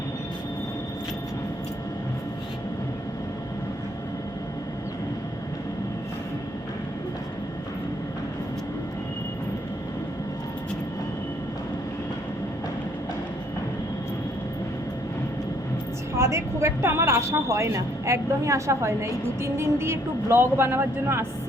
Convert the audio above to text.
ছাদে খুব একটা আমার আসা হয় না, একদমই আসা হয় না। এই 2-3 দিন দিয়ে একটু ব্লগ বানাবার জন্য আসছি।